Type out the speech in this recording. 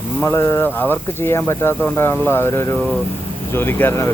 നമ്മൾ അവർക്ക് ചെയ്യാൻ പറ്റാത്തതുകൊണ്ടാണല്ലോ അവരൊരു ജോലിക്കാരനെ.